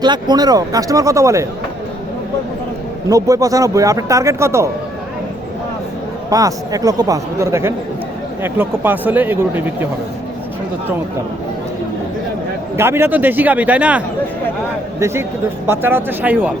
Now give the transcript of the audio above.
1,15,000। Customer কত বলে? 90-95। আপনার টার্গেট কত? 5, 1,05,000। ভিতরে দেখেন, 1,05,000 হলে এই গরুটি বিক্রি হবে। সুন্দর চমৎকার গাবিটা তো দেশি গাবি, তাই না? দেশি, বাচ্চারা হচ্ছে শাহিওয়াল।